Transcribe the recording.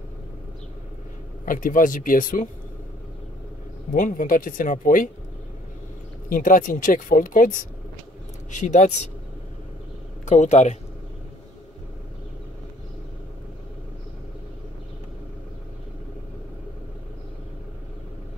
Activați GPS-ul. Bun, vă întoarceți înapoi. Intrați în Check Fault Codes și dați căutare.